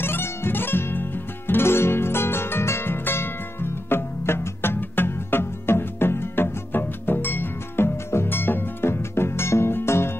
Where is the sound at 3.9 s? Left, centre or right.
Left.